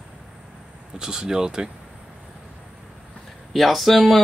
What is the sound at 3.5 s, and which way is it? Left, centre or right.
Speech, centre.